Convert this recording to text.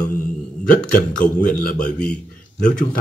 Rất cần cầu nguyện là bởi vì nếu chúng ta